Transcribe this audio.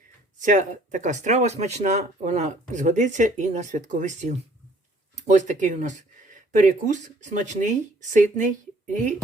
Ця така страва смачна, вона згодиться і на святковий стіл. Ось такий у нас перекус смачний, ситний і.